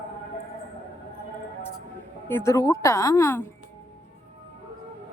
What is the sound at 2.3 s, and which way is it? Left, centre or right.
A woman's voice, centre.